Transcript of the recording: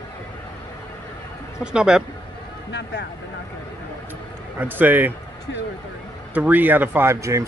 That's not bad. Not bad, but not good. I'd say 2 or 3. 3 out of 5 James.